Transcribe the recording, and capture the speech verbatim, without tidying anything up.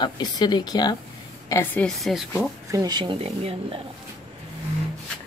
अब इससे देखिए आप ऐसे इससे इसको फिनिशिंग देंगे अंदर।